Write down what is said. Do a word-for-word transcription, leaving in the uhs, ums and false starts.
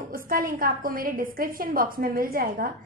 उसका लिंक आपको मेरे डिस्क्रिप्शन बॉक्स में मिल जाएगा।